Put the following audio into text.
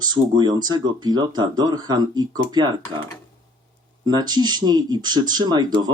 Obsługującego pilota Dorchan i kopiarka. Naciśnij i przytrzymaj dowolny.